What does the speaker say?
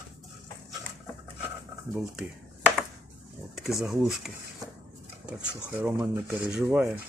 Болти. От такі заглушки. Так що хай Роман не переживає.